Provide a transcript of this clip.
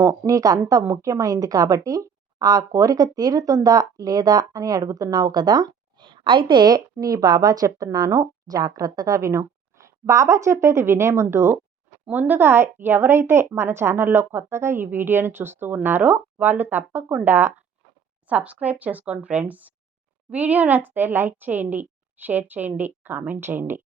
నీకు అంత ముఖ్యమైంది కాబట్టి ఆ కోరిక తీరుతుందా లేదా అని అడుగుతున్నావు కదా. అయితే నీ బాబా చెప్తున్నాను, జాగ్రత్తగా విను. బాబా చెప్పేది వినే ముందుగా ఎవరైతే మన ఛానల్లో కొత్తగా ఈ వీడియోని చూస్తూ ఉన్నారో వాళ్ళు తప్పకుండా సబ్స్క్రైబ్ చేసుకోండి ఫ్రెండ్స్. వీడియో నచ్చితే లైక్ చేయండి, షేర్ చేయండి, కామెంట్ చేయండి.